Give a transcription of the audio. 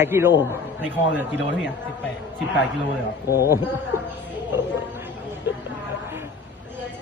กิโล ในคอเลยกิโลเท่าไหร่18 18กิโลเลยเหรอ โอ้